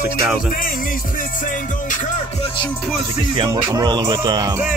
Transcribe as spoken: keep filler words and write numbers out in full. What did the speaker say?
six thousand. As you can see, I'm, I'm rolling with um,